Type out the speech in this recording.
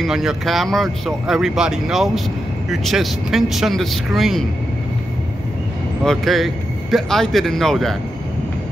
On your camera so everybody knows, you just pinch on the screen. Okay, I didn't know that.